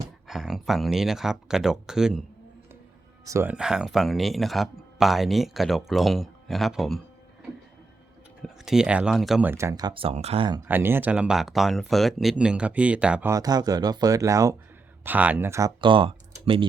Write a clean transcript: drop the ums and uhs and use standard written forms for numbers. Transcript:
หางฝั่งนี้นะครับกระดกขึ้น ส่วนหางฝั่งนี้นะครับ ปลายนี้กระดกลงนะครับผม ที่ aileron ก็เหมือนกันครับสองข้าง อันนี้จะลำบากตอน first นิดนึงครับพี่ แต่พอถ้าเกิดว่า first แล้วผ่านนะครับ ก็ไม่มี